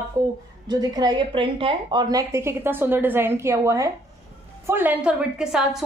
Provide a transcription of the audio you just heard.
आपको जो दिख रहा है ये प्रिंट है और नेक देखिए कितना सुंदर डिजाइन किया हुआ है, फुल लेंथ और विड्थ के साथ।